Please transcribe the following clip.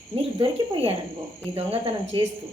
మీరు దొరికిపోయారనుకో ఈ దొంగతనం చేస్తూ.